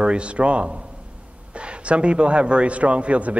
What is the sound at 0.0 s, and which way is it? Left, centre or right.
A man's voice, right.